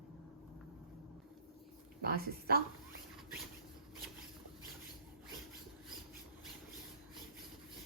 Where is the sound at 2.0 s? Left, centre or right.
Right.